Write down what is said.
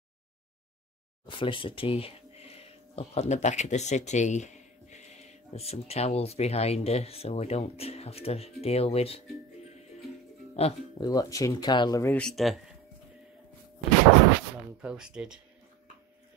Felicity up on the back of the city. There's some towels behind her so we don't have to deal with. Oh, we're watching Carla Rooster. Long posted.